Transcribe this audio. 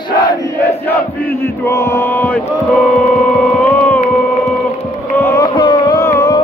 E siamo figli tuoi. Oh, oh, oh, oh.